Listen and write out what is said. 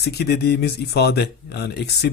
2 dediğimiz ifade, yani eksi